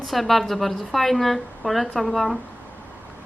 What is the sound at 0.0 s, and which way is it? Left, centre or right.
Speech, centre.